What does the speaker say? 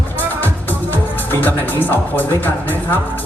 มีตำแหน่งนี้ 2 คนด้วยกันนะครับ